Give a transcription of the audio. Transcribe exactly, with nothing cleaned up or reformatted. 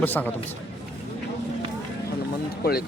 बस सांगा तुमचं. हनुमंत कोळेकर.